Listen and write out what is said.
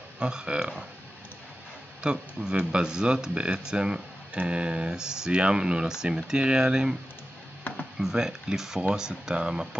אחר. טוב, ובזאת בעצם סיימנו לשים מטריאלים ולפרוס את המפות.